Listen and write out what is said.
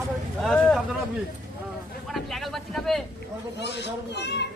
হ্যাঁ, সাবধান রাখবি। আমি লাগাল পাচ্ছি না বে।